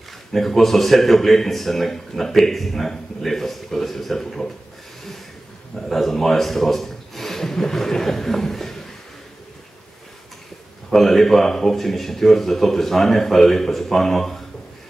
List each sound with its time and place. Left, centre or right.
0.3 s speech: centre
5.8 s a man's voice: centre
10.9 s speech: centre